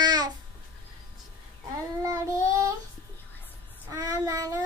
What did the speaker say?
Alladhi amanu.